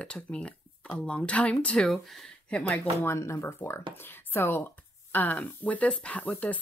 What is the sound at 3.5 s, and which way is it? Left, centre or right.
Speech, left.